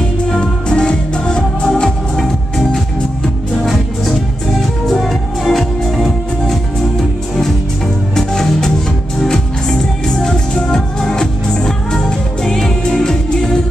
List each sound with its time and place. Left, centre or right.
0.3 s music: left
4.6 s music: centre
8.1 s music: centre